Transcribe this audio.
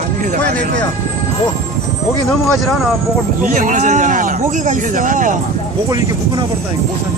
코에 낼 거야. 목이 넘어가질 않아. 목을 묶어. 아, 모기가 있어. 목을 이렇게 묶어놔 버렸다니까 못.